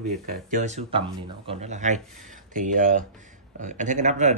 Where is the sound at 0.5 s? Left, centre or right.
Centre.